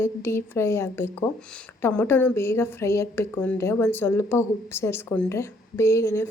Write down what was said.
Deep fry ಆಗಬೇಕು. ಟೊಮೊಟೊನು ಬೇಗ fry ಆಗಬೇಕು ಅಂದರೆ ಒಂದು ಸ್ವಲ್ಪ ಉಪ್ಪು ಸೇರಿಸ್ಕೊಂಡ್ರೆ ಬೇಗನೆ.